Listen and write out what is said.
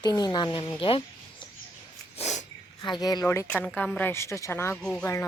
ನಾನು ನಿಮಗೆ. ಹಾಗೆ ನೋಡಿ, ಕನಕಾಂಬರ ಎಷ್ಟು ಚೆನ್ನಾಗಿ ಹೂಗಳನ್ನ.